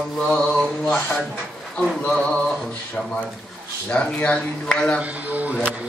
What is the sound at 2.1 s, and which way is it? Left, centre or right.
Male singing, centre.